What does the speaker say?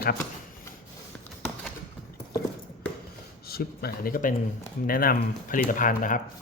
ครับ ชึบอันนี้ก็เป็นแนะนำผลิตภัณฑ์นะครับ